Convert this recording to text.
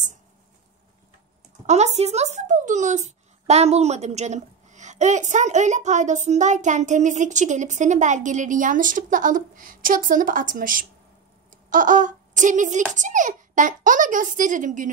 Ama siz nasıl buldunuz? Ben bulmadım canım. Sen öğle paydosundayken temizlikçi gelip senin belgelerini yanlışlıkla alıp çöp sanıp atmış. Aa, temizlikçi mi? Ben ona gösteririm gününü.